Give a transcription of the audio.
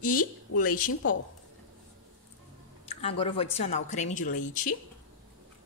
E o leite em pó. Agora eu vou adicionar o creme de leite.